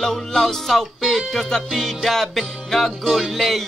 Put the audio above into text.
လောက်လောက်ဆောက်ပေးပြောစပီဒါပဲငါကိုလေ။